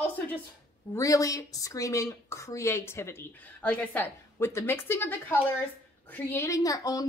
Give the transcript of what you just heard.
Also just really screaming creativity. Like I said, with the mixing of the colors, creating their own